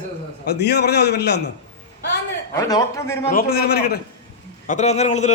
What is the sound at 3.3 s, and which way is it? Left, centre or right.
Speech, left.